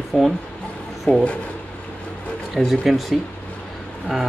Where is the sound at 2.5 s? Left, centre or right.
Centre.